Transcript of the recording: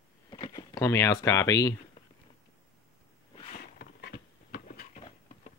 Columbia House copy.